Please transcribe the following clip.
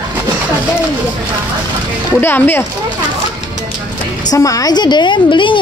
Udah ambil. Sama aja deh belinya.